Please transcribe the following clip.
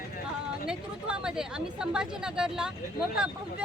नेतृत्वामध्ये आम्ही संभाजीनगरला मोठा भव्य.